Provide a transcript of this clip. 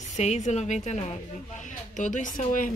6,99. Todos são Air.